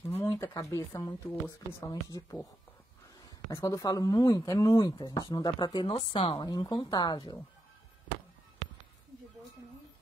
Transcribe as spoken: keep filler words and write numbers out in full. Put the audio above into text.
Muita cabeça, muito osso, principalmente de porco. Mas quando eu falo muita, é muita, gente, não dá pra ter noção, é incontável. De boi também?